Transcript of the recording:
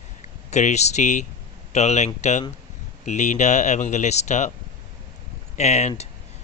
Christy Turlington, Linda Evangelista, and